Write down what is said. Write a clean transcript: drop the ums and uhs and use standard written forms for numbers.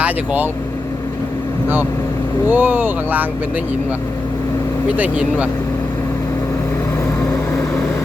เจ้าของ เอาโอ้ข้างล่างเป็นแต่หินว่ะ มีแต่หินว่ะ